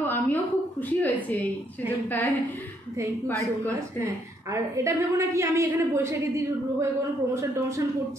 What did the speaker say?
আমিও খুব খুশি হয়েছি এই সুযোগটায়। Thank you so much. হ্যাঁ, আর এটা ভেবো না কি আমি এখানে বৈশাখীদির হয়ে কোনো প্রমোশন টমোশন করছি।